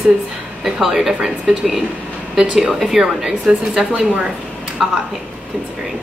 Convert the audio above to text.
This is the color difference between the two, if you're wondering. So this is definitely more a hot pink, considering.